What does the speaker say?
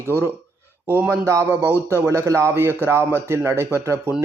ஓமந்தாவ பௌத்த உலகளாவிய கிராமத்தில் நடைபெற்ற.